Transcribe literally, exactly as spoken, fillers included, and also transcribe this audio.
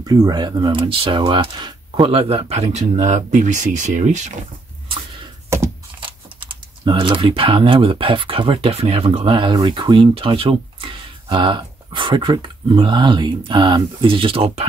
Blu-ray at the moment, so uh, quite like that Paddington uh, B B C series. Another lovely pan there with a P E F cover. Definitely haven't got that. Ellery Queen title. Uh, Frederick Mullally. Um, these are just odd